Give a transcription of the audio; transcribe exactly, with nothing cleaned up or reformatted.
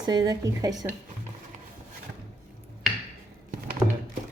এটা কি খাইছো?